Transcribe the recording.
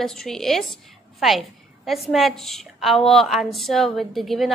Plus 3 is 5. Let's match our answer with the given